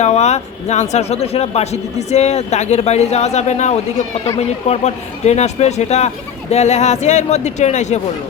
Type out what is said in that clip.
যাওয়া, আনসার সদস্যরা বাঁশি দিতেছে, দাগের বাইরে যাওয়া যাবে না, ওদিকে কত মিনিট পর পর ট্রেন আসবে সেটা লেখা আছে। এর মধ্যে ট্রেন এসে পড়লো।